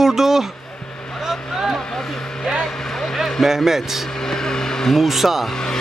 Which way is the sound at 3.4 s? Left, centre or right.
Centre.